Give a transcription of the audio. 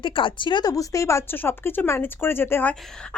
কাজ ছিল তো বুঝতেই পারছো, সব কিছু ম্যানেজ করে যেতে হয়।